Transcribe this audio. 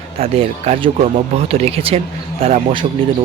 তাদের কার্যক্রম অব্যাহত রেখেছেন। তারা মশক নিধন।